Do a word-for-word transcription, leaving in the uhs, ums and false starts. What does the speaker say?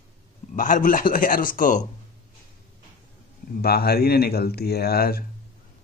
बाहर बुला लो यार उसको, बाहर ही नहीं निकलती है यार।